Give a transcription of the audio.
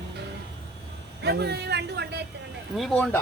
നീ പോണ്ട.